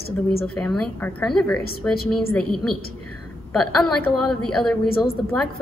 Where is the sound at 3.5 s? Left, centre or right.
Centre.